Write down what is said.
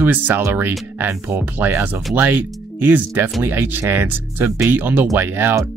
To his salary and poor play as of late, he is definitely a chance to be on the way out.